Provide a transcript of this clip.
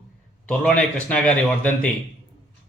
త్వరలోనే కృష్ణ గారి వర్ధంతి.